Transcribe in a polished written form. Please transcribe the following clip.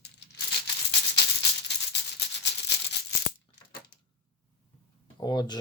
Отже,